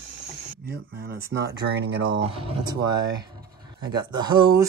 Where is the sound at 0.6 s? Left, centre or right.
Right.